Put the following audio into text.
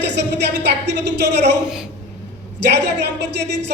संबंधी आम्ही ताकदीनं तुमच्यावर राहू. ज्या ज्या ग्रामपंचायतीत.